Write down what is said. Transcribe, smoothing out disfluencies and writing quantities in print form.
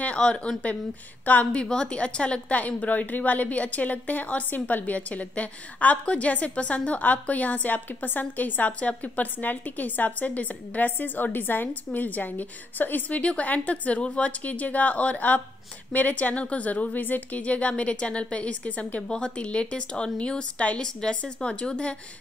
और उन पे काम भी बहुत ही अच्छा लगता है, एम्ब्रॉयडरी वाले भी अच्छे लगते हैं और सिंपल भी अच्छे लगते हैं। आपको जैसे पसंद हो, आपको यहाँ से आपकी पसंद के हिसाब से, आपकी पर्सनैलिटी के हिसाब से ड्रेसेस और डिज़ाइंस मिल जाएंगे। सो इस वीडियो को एंड तक ज़रूर वॉच कीजिएगा और आप मेरे चैनल को ज़रूर विजिट कीजिएगा। मेरे चैनल पर इस किस्म के बहुत ही लेटेस्ट और new stylish dresses मौजूद हैं।